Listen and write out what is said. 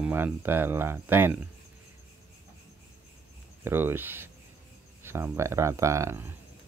Telaten. Terus sampai rata.